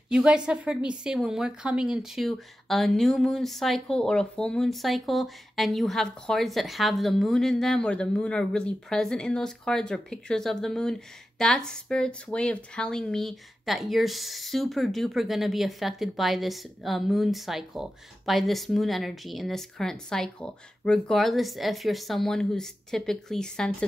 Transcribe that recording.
You guys have heard me say when we're coming into a new moon cycle or a full moon cycle and you have cards that have the moon in them or the moon are really present in those cards or pictures of the moon, that's Spirit's way of telling me that you're super duper going to be affected by this moon cycle, by this moon energy in this current cycle, regardless if you're someone who's typically sensitive.